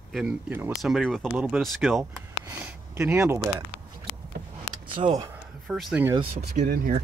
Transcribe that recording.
And you know, with somebody with a little bit of skill can handle that. So the first thing is, let's get in here.